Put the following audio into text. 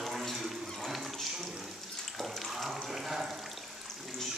Going to anoint the children on the crown of their head, which